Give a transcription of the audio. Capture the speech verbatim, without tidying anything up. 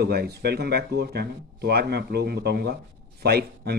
Guys, welcome back to our channel. तो आज मैं आप लोगों को बताऊंगा फाइव।